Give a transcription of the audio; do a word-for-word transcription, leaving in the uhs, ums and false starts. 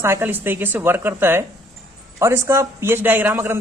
Cycle इस तरीके से वर्क करता है। और इसका पीएच डायग्राम अगर हम